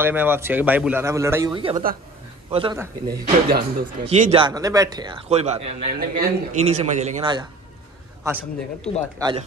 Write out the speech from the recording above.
मैं वापसी आ गया, भाई बुला रहा है, लड़ाई हो गई क्या? बता बता बता। नहीं जान दो उसको। ये जाना ने बैठे हैं, कोई बात नहीं, इन्हीं से मजे लेंगे ना। आजा, हाँ समझेगा तू बात, आजा।